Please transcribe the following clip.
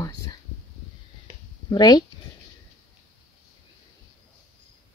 Vrei?